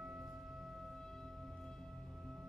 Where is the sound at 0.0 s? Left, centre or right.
Centre.